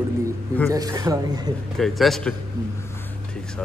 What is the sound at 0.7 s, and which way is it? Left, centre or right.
Speech, centre.